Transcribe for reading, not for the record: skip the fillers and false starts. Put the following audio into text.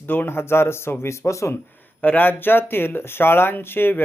2026 पासून राज्यातील शाळांचे.